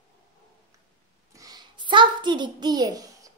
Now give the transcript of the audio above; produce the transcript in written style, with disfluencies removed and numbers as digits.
Saftirik değil.